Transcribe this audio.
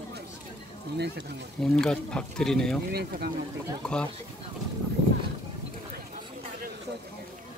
온갖 박들이네요. 국화.